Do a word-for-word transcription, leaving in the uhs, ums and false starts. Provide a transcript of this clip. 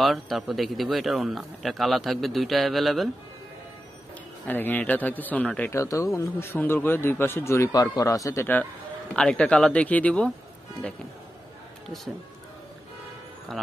আর তারপর দেখিয়ে দিব এটার ওড়না। এটা কালার থাকবে দুইটা অ্যাভেলেবেল। হ্যাঁ দেখেন এটা থাকতেছে ওড়নাটা, এটা তো খুব সুন্দর করে দুই পাশে জরি পার করা আছে। তো এটা আরেকটা কালার দেখিয়ে দিব, দেখেন, ঠিক আছে। কালার।